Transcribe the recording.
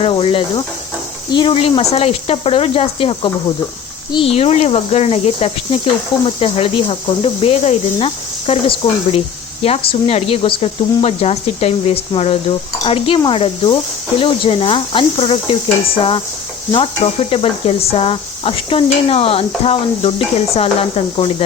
ಒಳ್ಳೆಯದು. ಈರುಳ್ಳಿ ಮಸಾಲ ಇಷ್ಟಪಡೋರು ಜಾಸ್ತಿ ಹಾಕ್ಕೋಬಹುದು. ಈ ಈರುಳ್ಳಿ ಒಗ್ಗರಣೆಗೆ ತಕ್ಷಣಕ್ಕೆ ಉಪ್ಪು ಮತ್ತು ಹಳದಿ ಹಾಕ್ಕೊಂಡು ಬೇಗ ಇದನ್ನು ಕರಗಿಸ್ಕೊಂಡ್ಬಿಡಿ. ಯಾಕೆ ಸುಮ್ಮನೆ ಅಡುಗೆಗೋಸ್ಕರ ತುಂಬ ಜಾಸ್ತಿ ಟೈಮ್ ವೇಸ್ಟ್ ಮಾಡೋದು? ಅಡುಗೆ ಮಾಡೋದು ಕೆಲವು ಜನ ಅನ್ಪ್ರೊಡಕ್ಟಿವ್ ಕೆಲಸ, not profitable ಕೆಲಸ, ಅಷ್ಟೊಂದೇನು ಅಂಥ ಒಂದು ದೊಡ್ಡ ಕೆಲಸ ಅಲ್ಲ ಅಂತ ಅಂದ್ಕೊಂಡಿದ್ದಾರೆ.